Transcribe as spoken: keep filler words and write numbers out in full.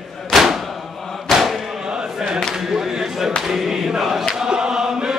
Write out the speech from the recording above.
Sakina.